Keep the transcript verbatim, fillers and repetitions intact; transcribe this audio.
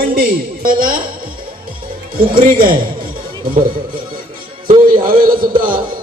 कुकरी काय. Number. So यावेळेला सुद्धा.